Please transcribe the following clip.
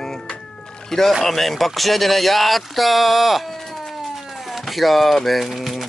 平麺パックしないでね。やったー。平麺。